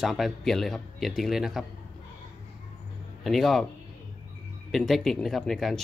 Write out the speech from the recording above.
3 ไปเปลี่ยนเลยครับ เปลี่ยนทิ้งเลยนะครับ อันนี้ก็ เป็นเทคนิคนะครับในการ